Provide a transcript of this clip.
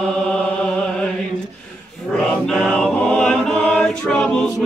From now on our troubles.